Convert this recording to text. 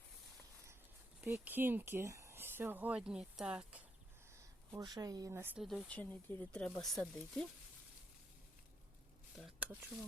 Пекінки сьогодні так. Уже її на слідуючій неділі треба садити. Так, хочу вам.